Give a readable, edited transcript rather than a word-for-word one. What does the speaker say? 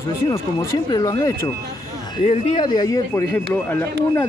Vecinos, como siempre lo han hecho. El día de ayer, por ejemplo, a la 1